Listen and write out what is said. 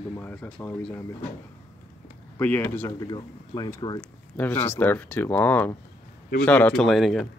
Demise. That's the only reason I missed it. But yeah, it deserved to go. Lane's great. It was just there for too long. Shout out to Lane again.